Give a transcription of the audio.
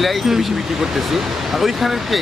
একটু বেশি বিক্রি করতেছি। আর ওইখানে।